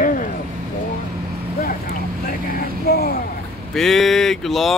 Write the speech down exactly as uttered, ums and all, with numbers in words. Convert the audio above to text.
Yeah, boy. That's a big ass boy. Big, long.